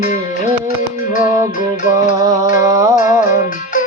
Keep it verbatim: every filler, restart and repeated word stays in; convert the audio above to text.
নেই ভগবান।